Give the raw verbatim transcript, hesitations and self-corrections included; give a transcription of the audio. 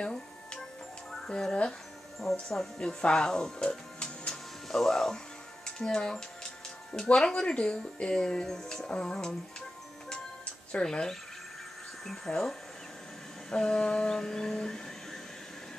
Data. Well, it's not a new file, but oh well. Now, what I'm gonna do is, um, story mode, as you can tell. Um,